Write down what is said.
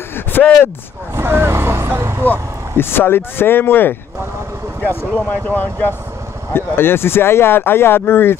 Feds! It's solid same way. Gas, low might want gas. Yes, you see, I had me reach.